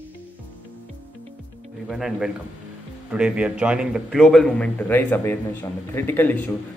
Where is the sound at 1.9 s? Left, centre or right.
Centre.